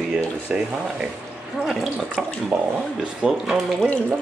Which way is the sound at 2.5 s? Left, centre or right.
Right.